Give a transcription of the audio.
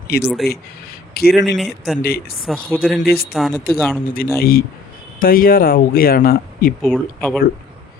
ഇതോടെ കിരണിനെ തന്റെ സഹോദരന്റെ സ്ഥാനത്ത് കാണുന്നതിനായി തയ്യാറാവുകയാണ് ഇപ്പോൾ അവൾ.